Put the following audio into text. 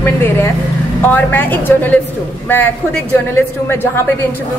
दे रहे हैं और मैं एक जर्नलिस्ट हूँ, मैं खुद एक जर्नलिस्ट हूँ। मैं जहाँ पे भी इंटरव्यू